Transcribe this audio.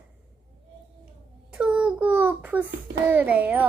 투구푸스래요.